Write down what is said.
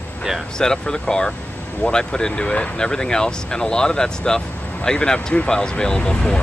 Setup for the car, what I put into it, and everything else. And a lot of that stuff, I even have tune files available for.